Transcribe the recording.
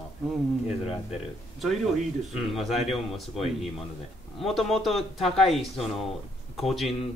譲られてる。材料いいですよ。うん、まあ、材料もすごいいいもので、もともと高いその個人。